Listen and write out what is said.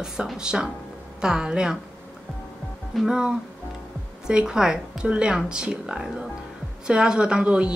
扫上打亮，有没有？这一块就亮起来了。所以它除了当做